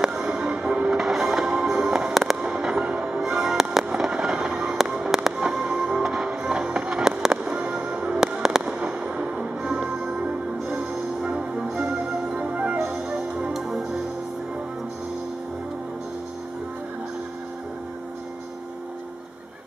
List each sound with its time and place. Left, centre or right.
0.0 s music: centre
2.1 s fireworks: centre
4.8 s music: centre
7.4 s fireworks: right
10.7 s music: centre
13.5 s music: centre